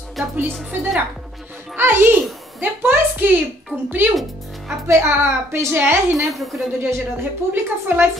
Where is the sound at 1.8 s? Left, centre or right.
Right.